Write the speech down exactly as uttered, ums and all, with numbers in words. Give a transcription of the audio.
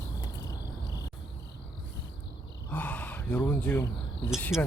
아, 여러분 지금 이제 시간.